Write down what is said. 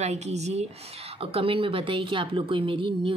Try कीजिए और comment में बताइए कि आप लोग को मेरी न्यू।